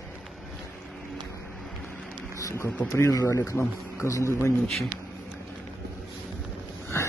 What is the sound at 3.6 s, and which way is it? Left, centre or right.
Speech, left.